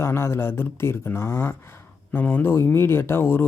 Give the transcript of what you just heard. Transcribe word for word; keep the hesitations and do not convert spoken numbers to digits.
ஆனால் அதில் அதிருப்தி இருக்குன்னா நம்ம வந்து இமீடியட்டாக ஒரு.